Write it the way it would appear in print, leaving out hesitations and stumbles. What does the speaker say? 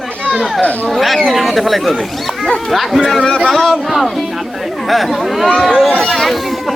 হ্যাঁ, 1 মিনিটের মধ্যে ফেলাইতে হবে। 1 মিনিটের মধ্যে ফেলাও। হ্যাঁ।